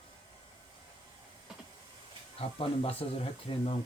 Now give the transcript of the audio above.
아빠는 마사지를 할 테니 넌.